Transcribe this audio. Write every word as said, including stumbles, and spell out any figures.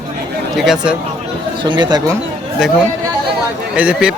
ঠিক আছে, সঙ্গে থাকুন, দেখুন এই যে পেঁপে।